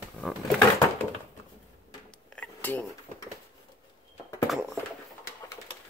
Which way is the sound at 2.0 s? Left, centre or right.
Centre.